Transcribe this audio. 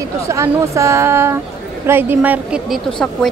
Dito sa ano, sa Friday Market dito sa Kuwait.